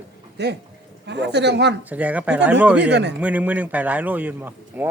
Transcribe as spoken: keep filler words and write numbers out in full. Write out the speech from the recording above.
เด้แสดงฮ้อน แสดงก็ไปหลายโลอยู่เด้มื้อหนึงมื้อหนึงไปหลายโลอยู่บ่